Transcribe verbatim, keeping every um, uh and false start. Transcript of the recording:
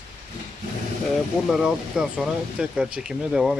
E, buraları aldıktan sonra tekrar çekimine devam.